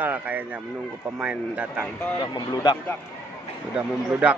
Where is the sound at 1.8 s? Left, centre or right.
Centre.